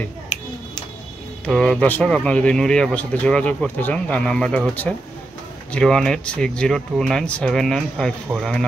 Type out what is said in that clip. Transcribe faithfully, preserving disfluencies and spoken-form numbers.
তো দর্শক, আপনারা যদি নুরি আপার সাথে যোগাযোগ করতে চান, তার নাম্বারটা হচ্ছে zero one eight six zero two nine seven nine five four. আমি।